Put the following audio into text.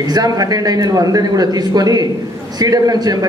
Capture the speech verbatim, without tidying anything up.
ఎగ్జామ్కి అటెండ్ అయిన అందరినీ కూడా తీసుకొని సిడబ్ల్యూఎం చేంబర్.